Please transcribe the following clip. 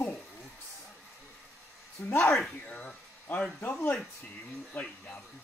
Folks. So now here, our double A team, wait, yeah.